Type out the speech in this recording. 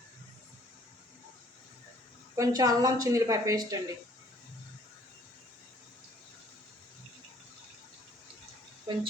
కొంచెం అల్లం చిన్నులపాయ పేస్ట్ అండి. కొంచెం.